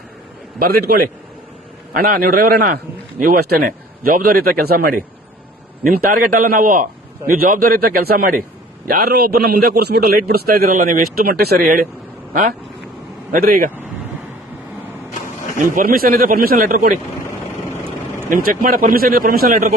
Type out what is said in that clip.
ಬರ್ದಿಟ್ಕೊಳ್ಳಿ. ಅಣ್ಣ, ನೀವು ಡ್ರೈವರ್ ಅಣ್ಣ, ನೀವು ಅಷ್ಟೇನೆ ಜವಾಬ್ದಾರಿಯುತ ಕೆಲಸ ಮಾಡಿ. ನಿಮ್ ಟಾರ್ಗೆಟ್ ಅಲ್ಲ ನಾವು, ನೀವು ಜವಾಬ್ದಾರಿಯುತ ಕೆಲಸ ಮಾಡಿ. ಯಾರೋ ಒಬ್ಬರನ್ನ ಮುಂದೆ ಕೂರಿಸ್ಬಿಟ್ಟು ಲೈಟ್ ಬಿಡಿಸ್ತಾ ಇದೀರಲ್ಲ ನೀವು, ಎಷ್ಟು ಮಟ್ಟಿಗೆ ಸರಿ ಹೇಳಿ? ಹಾ, ನಡ್ರಿ ಈಗ. ನಿಮ್ ಪರ್ಮಿಷನ್ ಇದೆ, ಪರ್ಮಿಷನ್ ಲೆಟರ್ ಕೊಡಿ. ನಿಮ್ ಚೆಕ್ ಮಾಡೋ ಪರ್ಮಿಷನ್ ಇದೆ, ಪರ್ಮಿಷನ್ ಲೆಟರ್.